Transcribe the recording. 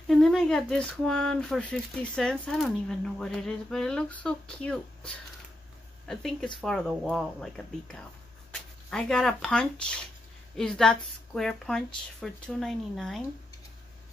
And then I got this one for 50 cents. I don't even know what it is, but it looks so cute. I think it's for the wall, like a decal. I got a punch. Is that square punch for $2.99?